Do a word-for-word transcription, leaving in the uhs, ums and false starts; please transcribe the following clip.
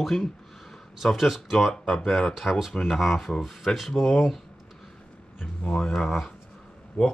Cooking. So I've just got about a tablespoon and a half of vegetable oil in my uh, wok.